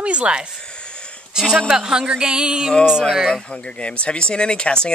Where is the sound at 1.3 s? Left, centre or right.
Centre.